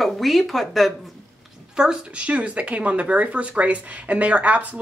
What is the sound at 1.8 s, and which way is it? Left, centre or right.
Speech, centre.